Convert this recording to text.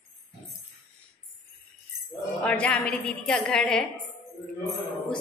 और जहाँ मेरी दीदी का घर है।